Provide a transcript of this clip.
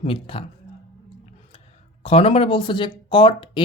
মিথ্যা। খ নম্বরে বলছে যে কট।